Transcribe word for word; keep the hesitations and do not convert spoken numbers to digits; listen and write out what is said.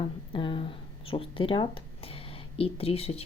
Шостий ряд і трішечки.